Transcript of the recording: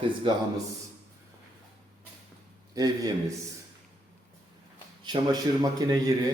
Tezgahımız, evyemiz, çamaşır makine yeri.